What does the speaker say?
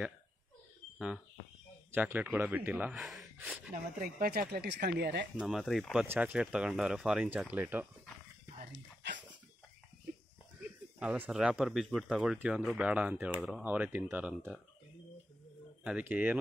ಹಾಂ, ಚಾಕ್ಲೇಟ್ ಕೂಡ ಬಿಟ್ಟಿಲ್ಲ. ನಮ್ಮ ಹತ್ರ 20 ಚಾಕ್ಲೇಟ್ ಇಸ್ಕೊಂಡಿದ್ದಾರೆ. ನಮ್ಮ ಹತ್ರ 20 ಚಾಕ್ಲೇಟ್ ತಗೊಂಡವ್ರೆ, ಫಾರಿನ್ ಚಾಕ್ಲೇಟು. ಅಲ್ಲ ಸರ್, ರ್ಯಾಪರ್ ಬಿಚ್ಬಿಟ್ಟು ತಗೊಳ್ತೀವಿ ಅಂದರು ಬೇಡ ಅಂತ ಹೇಳಿದ್ರು, ಅವರೇ ತಿಂತಾರಂತೆ. ಅದಕ್ಕೆ ಏನು.